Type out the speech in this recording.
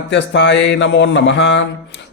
మధ్యస్థాయై నమో నమః.